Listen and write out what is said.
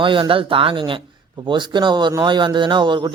நோய் வந்தாலும் தாங்குங்க. இப்போ பொசுக்குன்னு ஒரு நோய் வந்ததுன்னா ஒரு குட்டி.